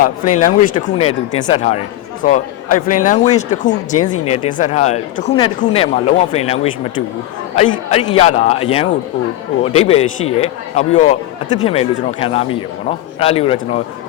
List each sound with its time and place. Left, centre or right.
0.0 s a man's voice: left
3.9 s speech: left
4.5 s a man's voice: left